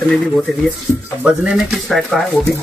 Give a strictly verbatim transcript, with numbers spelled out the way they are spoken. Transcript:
में भी बहुत हैवी है। अब बजने में किस टाइप का है वो भी।